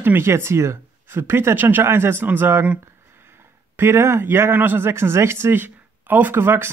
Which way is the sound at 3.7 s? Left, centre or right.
Right.